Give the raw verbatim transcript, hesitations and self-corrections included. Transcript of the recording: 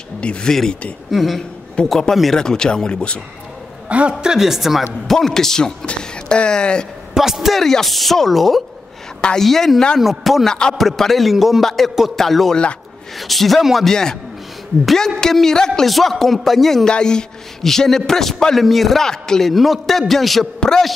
De vérité. Mm -hmm. Pourquoi pas miracle otia yango liboso? Ah, très bien, c'est ma bonne question. Euh, pasteur ya solo aye nano mpona apréparer lingomba ekota lola. Suivez-moi bien. Bien que miracle soit accompagné ngai, je ne prêche pas le miracle. Notez bien, je prêche.